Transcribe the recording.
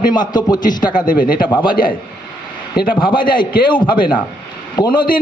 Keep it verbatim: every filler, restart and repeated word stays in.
আপনি মাত্র পঁচিশ টাকা দেবেন, এটা ভাবা যায়? এটা ভাবা যায়? কেউ ভাবে না কোনোদিন।